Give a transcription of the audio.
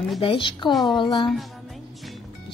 Da escola.